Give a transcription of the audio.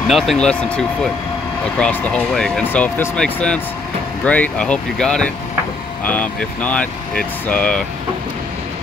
Nothing less than 2 foot across the whole way. And so if this makes sense, great. I hope you got it. If not, it's